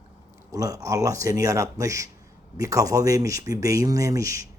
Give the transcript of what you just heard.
Ulan Allah seni yaratmış. Bir kafa vermiş, bir beyin vermiş.